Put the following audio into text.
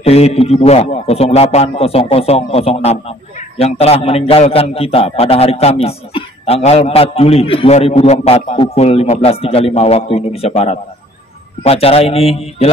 P72080006 yang telah meninggalkan kita pada hari Kamis tanggal 4 Juli 2024 pukul 15.35 waktu Indonesia Barat. Upacara ini.